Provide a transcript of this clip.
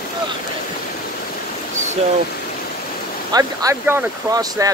So I've gone across that